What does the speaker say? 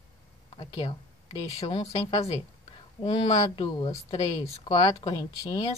Aqui, ó, deixo um sem fazer. Uma, duas, três, quatro correntinhas.